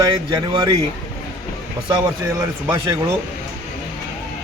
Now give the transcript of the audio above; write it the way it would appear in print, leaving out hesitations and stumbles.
5 ಜನವರಿ ಹೊಸ ವರ್ಷ ಎಲ್ಲರಿಗೂ ಶುಭಾಶಯಗಳು.